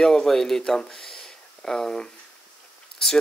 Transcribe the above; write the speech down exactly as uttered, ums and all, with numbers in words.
Белого или там э,